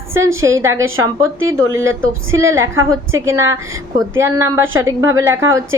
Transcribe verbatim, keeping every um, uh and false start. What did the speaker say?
সেই দাগের সম্পত্তি দলিলের তফসিলে লেখা হচ্ছে কিনা, খতিয়ান নাম্বার সঠিকভাবে লেখা হচ্ছে।